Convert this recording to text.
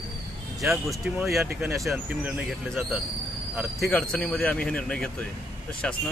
ज्या गोष्टीमुळे या ठिकाणी असे अंतिम निर्णय घेतले जातात, आर्थिक अडचणीमध्ये आम्ही हे निर्णय घेतोय, तर शासनानं.